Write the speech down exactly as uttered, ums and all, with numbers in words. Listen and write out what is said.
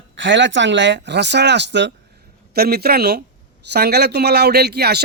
खायला चांगलं आहे, रसाळ असतं. तर मित्रांनो, सांगायला तुम्हाला आवडेल की अशा.